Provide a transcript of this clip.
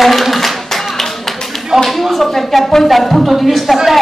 Ho chiuso perché poi dal punto di vista